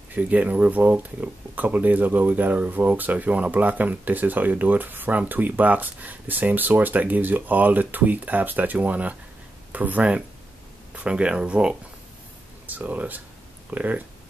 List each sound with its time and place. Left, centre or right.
0.1 s speech: right